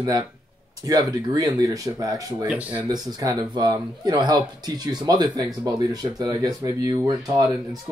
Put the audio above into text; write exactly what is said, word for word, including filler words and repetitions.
That you have a degree in leadership, actually, Yes. and this has kind of, um, you know, helped teach you some other things about leadership that I guess maybe you weren't taught in, in school.